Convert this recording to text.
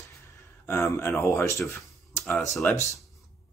And a whole host of celebs.